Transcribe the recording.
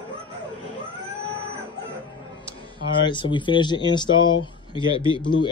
All right, so we finished the install. We got BigBlue